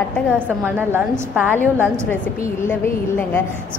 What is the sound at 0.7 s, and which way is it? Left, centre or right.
Speech, centre.